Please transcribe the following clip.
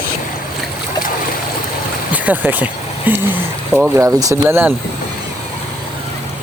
Oh, grabe sudlanan.